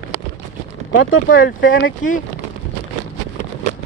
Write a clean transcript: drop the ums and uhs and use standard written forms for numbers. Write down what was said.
¿Cuánto por el fan aquí?